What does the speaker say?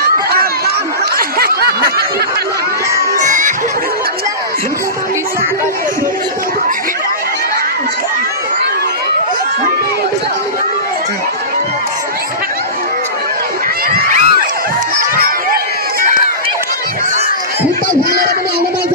खुट्टा फालेर पनि हाल्न पाइन्छ।